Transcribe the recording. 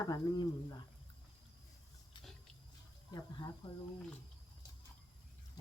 บ้านไม่มีหมุนว่ะ อยากไปหาพ่อลูก